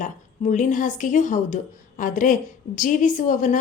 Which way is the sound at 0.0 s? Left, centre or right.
Left.